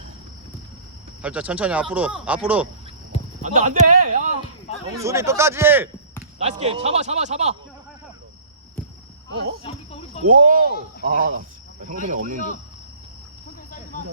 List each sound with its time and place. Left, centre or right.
1.2 s speech: centre
3.4 s speech: right
4.7 s a sound: centre
5.0 s a man's voice: centre
6.4 s speech: centre
9.7 s speech: centre
10.2 s speech: right